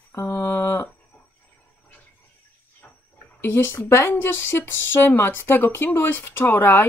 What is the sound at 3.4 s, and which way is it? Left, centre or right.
Speech, left.